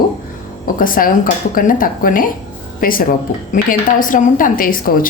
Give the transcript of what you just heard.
ఒక సగం కప్పు కన్నా తక్కువనే పెసరపప్పు. మీకు ఎంత అవసరం ఉంటే అంత వేసుకోవచ్చు.